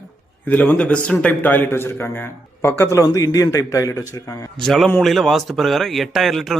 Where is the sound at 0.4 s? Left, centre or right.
Left.